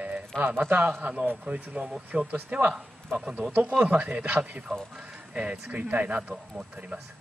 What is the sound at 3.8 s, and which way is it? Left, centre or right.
Speech, right.